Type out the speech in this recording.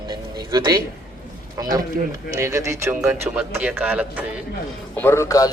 നികുതി ചുങ്കം ചുമത്തിയ കാലത്ത് ഉമറുൽ ഖാദി.